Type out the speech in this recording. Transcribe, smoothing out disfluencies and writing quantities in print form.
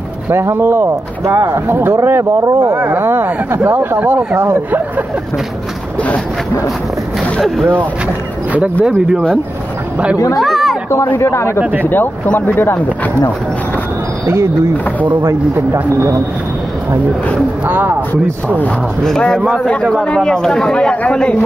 ভাই হামলো জোরে বড়, হ্যাঁ খাও খাও খাও। এটা দে ভিডিও ম্যান। ভাই তোমার ভিডিওটা আমি করতেছি, দাও তোমার ভিডিওটা আমি করতেছি, নাও। দেখি দুই বড় ভাই দুইটা ডাকি যখন। ফেমাস হইতে পারবা না ভাই।